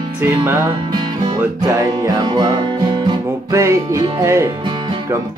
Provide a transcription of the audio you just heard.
T'es ma Bretagne à moi, mon pays est comme.